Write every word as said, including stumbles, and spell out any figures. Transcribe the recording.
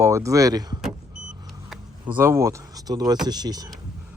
Двері. Завод сто двадцять шість.